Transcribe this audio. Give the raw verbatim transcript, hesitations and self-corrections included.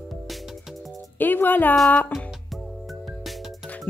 Et voilà.